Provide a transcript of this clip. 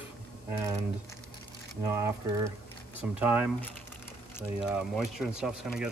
And you know, after some time, the moisture and stuff's gonna get